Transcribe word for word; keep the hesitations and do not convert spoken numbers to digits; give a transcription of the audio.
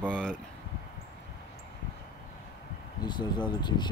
But at least those other two.